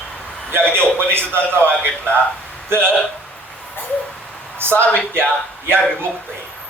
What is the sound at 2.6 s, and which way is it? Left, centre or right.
Speech, right.